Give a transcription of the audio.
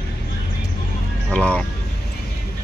Hello.